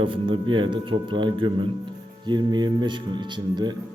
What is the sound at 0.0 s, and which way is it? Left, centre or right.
A man's voice, right.